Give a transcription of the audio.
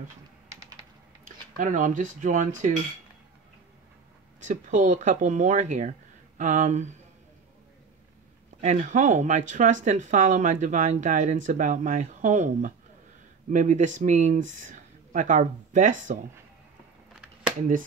I don't know. I'm just drawn to pull a couple more here. And home. I trust and follow my divine guidance about my home. Maybe this means like our vessel in this.